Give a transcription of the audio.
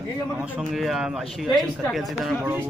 আমার সঙ্গে আছেন কেলসি থানার বড়বাবু।